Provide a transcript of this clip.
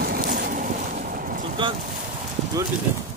Furkan gör bizi.